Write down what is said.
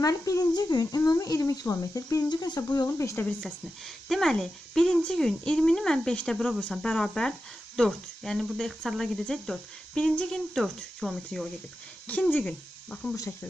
Deməli, birinci gün ümumi 20 kilometr, birinci gün isə bu yolun 5də 1 hissəsini. Deməli, birinci gün 20-ni mən 5də 1-ə vursam bərabər 4. Yəni, burada ixtisarla gedəcək 4. Birinci gün 4 kilometr yol gedib. İkinci gün, baxın bu şəkildə.